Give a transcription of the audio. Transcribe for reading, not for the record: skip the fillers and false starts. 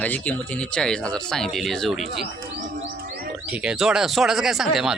सांगायची किंमत त्यांनी 40,000 सांगितलेली आहे जोडीची. बरं, ठीक आहे. जोडा सोडायचं काय सांगताय मला?